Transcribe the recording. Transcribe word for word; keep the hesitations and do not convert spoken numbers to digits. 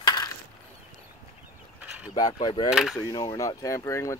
They're backed by Brandon, so you know we're not tampering with